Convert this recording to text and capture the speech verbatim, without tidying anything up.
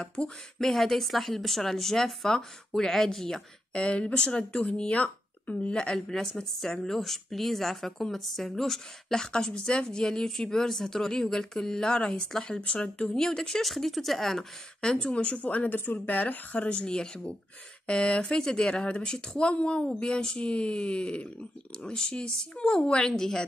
Peau، mais هذا يصلح للبشره الجافه والعاديه. آه، البشرة الدهنية لا البنات، ما تستعملوهش، please عافاكم ما تستعملوش، لحقاش بزاف ديال ال youtubeurs هضروا عليه وقال لك لا راه يصلح للبشره الدهنية، وداكشي علاش خديته حتى أنا. هانتوما شوفوا، أنا درتو البارح، خرج ليا الحبوب. آه فايته دايرة هذا شي ثلاثة mois ou bien شي شي six mois هو عندي هذا.